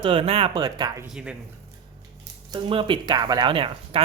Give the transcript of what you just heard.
เจอหน้าเปิดกะอีกทีหนึ่ง ซึ่งเมื่อปิดกะไปแล้วเนี่ยการ